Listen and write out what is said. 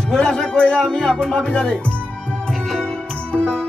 আশা কইরা আমি আপন ভাবি জানে।